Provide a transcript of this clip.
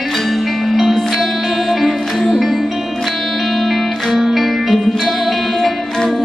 I'm thinking of you every day.